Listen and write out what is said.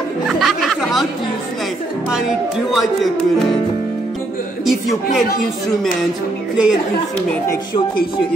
Okay, so how do you slay? Honey, do what you're good at. If you play an instrument, play an instrument, like showcase your